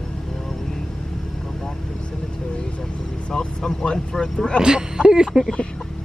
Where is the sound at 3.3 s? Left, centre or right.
Centre.